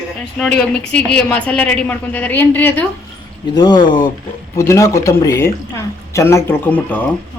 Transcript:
Friends ನೋಡಿ, ಇವಾಗ ಮಿಕ್ಸಿಗೆ ಮಸಾಲೆ ರೆಡಿ ಮಾಡ್ಕೊಂತ ಇದಾರೆ. ಏನ್ರಿ ಅದು? ಇದು ಪುದೀನ, ಕೊತ್ತಂಬರಿ ಚೆನ್ನಾಗಿ ತೊಳ್ಕೊಂಬಿಟ್ಟು.